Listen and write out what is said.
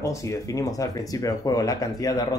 O si definimos al principio del juego la cantidad de rondas